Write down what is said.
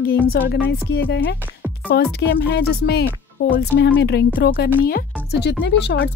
Games organise किए गए हैं। फर्स्ट गेम है जिसमें पोल्स में हमें रिंग थ्रो करनी है। सो जितने भी शॉट्स